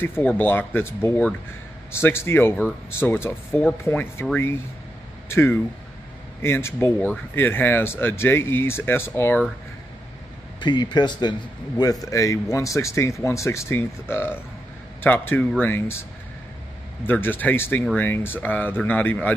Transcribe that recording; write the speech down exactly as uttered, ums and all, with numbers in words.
Four block that's bored sixty over, so it's a four point three two inch bore. It has a J E's S R P piston with a one sixteenth, one sixteenth uh, top two rings. They're just Hastings rings. Uh, they're not even, I